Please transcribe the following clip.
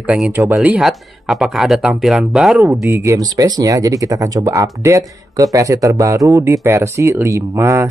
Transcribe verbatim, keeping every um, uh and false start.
Kita ingin coba lihat apakah ada tampilan baru di game space-nya. Jadi kita akan coba update ke versi terbaru di versi lima.